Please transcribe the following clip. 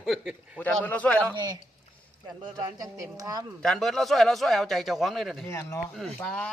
โอ้ จานเบิร์ดเราซอยเนาะ จานเบิร์ดหวานจังเต็มคำ จานเบิร์ดเราซอย เราซอยเอาใจเจ้าของเลยเดี๋ยวนี้ แม่นเนาะ ป้า